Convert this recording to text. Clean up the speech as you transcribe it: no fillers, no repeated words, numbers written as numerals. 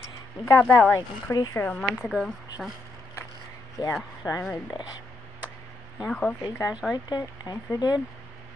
We got that like I'm pretty sure a month ago, so yeah, so I made this. Yeah, hope you guys liked it, and if you did,